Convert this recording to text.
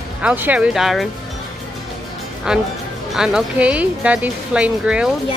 I'll share with Aaron. I'm okay. Daddy's flame grilled.